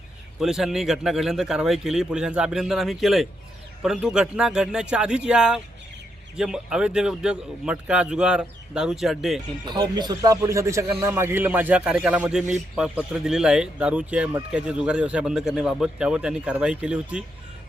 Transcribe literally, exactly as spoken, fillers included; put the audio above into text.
पोलिसांनी घटना घडल्यानंतर कारवाई केली, पोलिसांचं अभिनंदन आम्ही केलं आहे. परंतु घटना घडण्याच्या आधीच या जे म- अवैध उद्योग, मटका, जुगार, दारूचे अड्डे, हो, मी स्वतः पोलीस अधीक्षकांना मागील माझ्या कार्यकालामध्ये मी प पत्र दिलेलं आहे दारूचे, मटक्याचे, जुगार व्यवसाय बंद करण्याबाबत. त्यावर त्यांनी कारवाई केली होती.